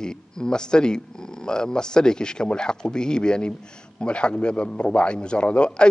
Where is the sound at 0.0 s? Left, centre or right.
Centre.